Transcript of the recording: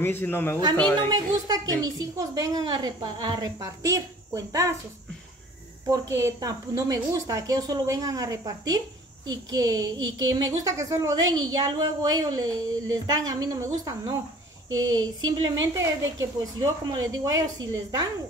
A mí sí no me gusta. A mí no me gusta que mis hijos vengan a repartir cuentazos, porque no me gusta que ellos solo vengan a repartir y que me gusta que solo den y ya luego ellos les dan. A mí no me gusta, no. Simplemente es de que pues yo, como les digo a ellos, si les dan,